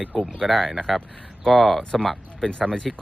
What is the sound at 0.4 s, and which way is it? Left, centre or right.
Speech, centre.